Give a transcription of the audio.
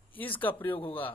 Is का प्रयोग होगा।